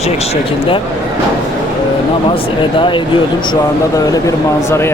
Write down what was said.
Şekilde namaz eda ediyordum. Şu anda da öyle bir manzarayı.